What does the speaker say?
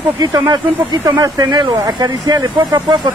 Un poquito más, tenelo, acariciale, poco a poco.